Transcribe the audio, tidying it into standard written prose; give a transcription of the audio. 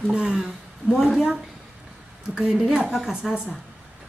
Na moja tukaendelea mpaka sasa.